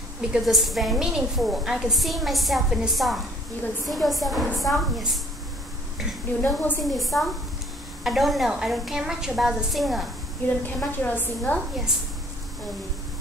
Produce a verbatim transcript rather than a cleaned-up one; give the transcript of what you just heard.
Because it's very meaningful. I can see myself in the song. You can see yourself in the song? Yes. Do you know who sings this song? I don't know. I don't care much about the singer. You don't care much about the singer? Yes. Um,